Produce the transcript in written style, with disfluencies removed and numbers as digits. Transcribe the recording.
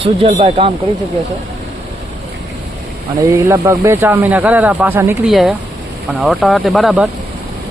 સુજલભાઈ કામ કરી ચૂક્યો છે અને એ લગભગ 2-4 મહિના કરેલા, પાછા નીકળી જાય, પણ હોટલ હતી બરાબર.